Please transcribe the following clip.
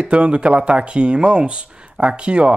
Aproveitando que ela está aqui em mãos, aqui ó,